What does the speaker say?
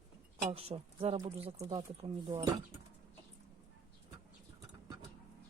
Так що зараз буду закладати помідори.